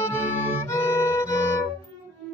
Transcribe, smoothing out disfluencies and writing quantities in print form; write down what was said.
(no speech)